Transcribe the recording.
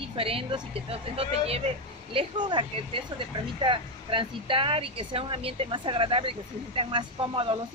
Diferendos y que todo eso te lleve lejos, a que eso te permita transitar y que sea un ambiente más agradable, que se sientan más cómodos los